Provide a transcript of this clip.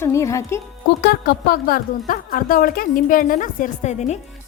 ನೀರು ಹಾಕಿ ಕುಕ್ಕರ್ ಕಪ್ಪಾಗಬಾರ್ದು ಅಂತ ಅರ್ಧ ಒಳಗೆ ನಿಂಬೆಹಣ್ಣನ್ನು ಸೇರಿಸ್ತಾ ಇದ್ದೀನಿ.